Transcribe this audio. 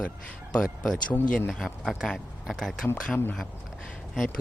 เปิดช่วงเย็นนะครับ อากาศค่ำๆนะครับ ให้